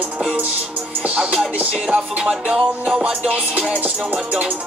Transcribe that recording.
Bitch. I write this shit off of my dome, no I don't scratch, no I don't.